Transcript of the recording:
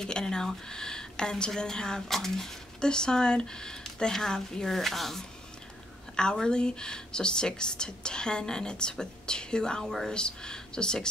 Take it in and out. And so then they have on this side, they have your hourly, so 6 to 10, and it's with 2 hours, so 6.